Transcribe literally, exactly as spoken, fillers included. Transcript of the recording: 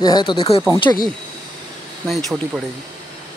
ये है तो देखो ये पहुंचेगी नहीं, छोटी पड़ेगी।